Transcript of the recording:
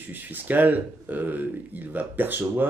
Fiscal, il va percevoir.